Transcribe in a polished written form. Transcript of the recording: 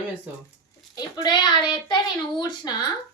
ఏం వేస్తావు? ఇప్పుడే ఆడేస్తే నేను ఊడ్చిన.